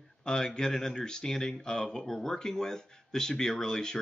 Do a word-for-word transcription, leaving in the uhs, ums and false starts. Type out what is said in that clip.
Uh, get an understanding of what we're working with. This should be a really short